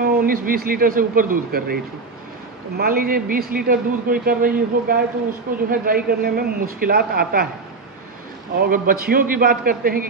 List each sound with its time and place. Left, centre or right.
0.0 s a man's voice: right
2.8 s a man's voice: right
8.5 s a man's voice: right